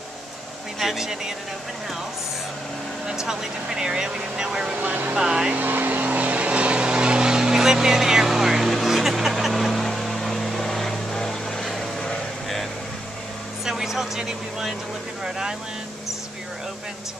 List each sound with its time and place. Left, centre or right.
0.7 s speech: centre
3.1 s speech: centre
4.7 s speech: right
5.1 s speech: centre
5.6 s vehicle: right; by 12.6 s centre
13.7 s speech: centre